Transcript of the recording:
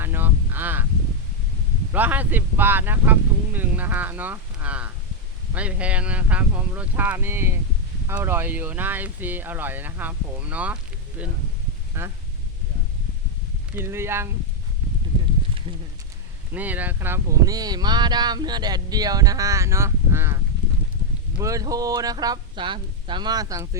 เนาะ150 บาทนะครับถุงหนึ่งนะฮะเนาะ ไม่แพงนะครับผมรสชาตินี่อร่อยอยู่นะ FC อร่อยนะครับผมเนาะเป็น ฮะ กินหรือยัง นี่นะครับผมนี่มาดามเนื้อแดดเดียวนะฮะเนาะ เบอร์โทรนะครับสามารถสั่งซื้อ